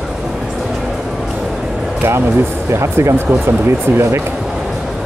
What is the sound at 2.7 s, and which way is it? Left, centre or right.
Speech, right.